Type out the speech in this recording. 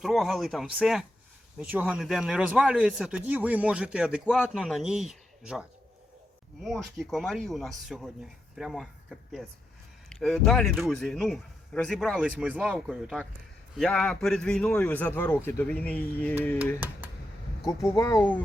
Трогали там все, нічого ніде не розвалюється, тоді ви можете адекватно на ній жати. Мошки, комарі у нас сьогодні, прямо капець. Далі, друзі, ну, розібрались ми з лавкою, так. Я перед війною за 2 роки до війни її купував.